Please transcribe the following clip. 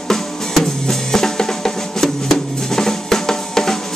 (no speech)